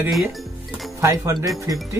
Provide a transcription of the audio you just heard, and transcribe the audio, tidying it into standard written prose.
गई है 550।